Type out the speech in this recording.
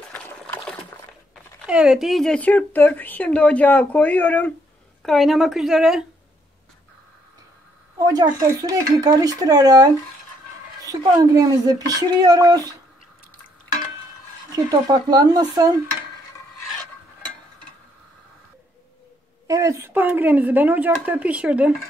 Evet, iyice çırptık. Şimdi ocağa koyuyorum. Kaynamak üzere. Ocakta sürekli karıştırarak supanglemizi pişiriyoruz ki topaklanmasın. Evet, supanglemizi ben ocakta pişirdim.